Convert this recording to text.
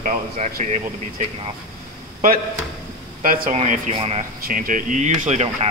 Belt is actually able to be taken off, but that's only if you want to change it. You usually don't have